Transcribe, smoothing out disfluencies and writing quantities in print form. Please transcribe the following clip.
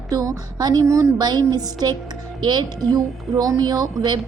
2, Honeymoon by Mistake, 8 You Romeo web.